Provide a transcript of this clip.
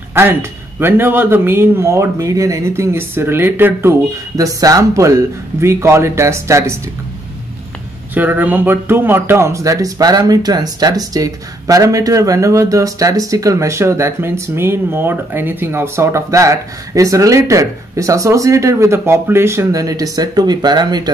And whenever the mean, mode, median, anything is related to the sample, we call it as statistic. So remember two more terms, that is parameter and statistic. Parameter, whenever the statistical measure, that means mean, mode, anything of sort of that, is related, is associated with the population, then it is said to be parameter.